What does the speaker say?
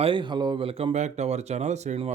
Hi, hello, welcome back to our channel Srinivas.